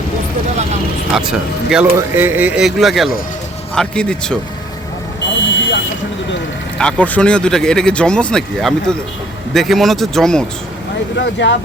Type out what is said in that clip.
গোস্তটা রাখা হচ্ছে। আচ্ছা, গেল, এগুলা গেল। আর কি দিচ্ছ? আরো দিছি আকর্ষণীয় দুটো গরু। আকর্ষণীয় দুটা। এটা কি যমজ নাকি? আমি তো দেখে মনে হচ্ছে যমজ। মানে এই দুটো যা।